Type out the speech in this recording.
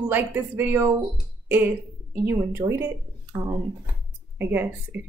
Like this video if you enjoyed it. I guess if